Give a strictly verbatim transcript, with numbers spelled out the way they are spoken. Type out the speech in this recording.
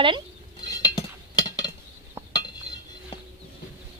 বলেন।